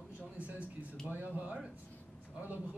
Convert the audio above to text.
Chumash only says Ki Savoy al Haaretz. So Arla.